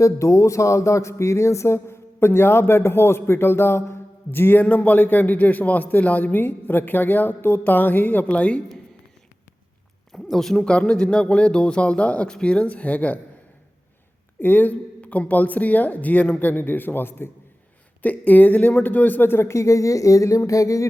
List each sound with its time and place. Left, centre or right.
0.0 s a sound: left
4.6 s a man's voice: left
10.1 s speech: centre
10.7 s a man's voice: centre
14.4 s a man's voice: left
18.0 s speech: left
20.5 s a sound: left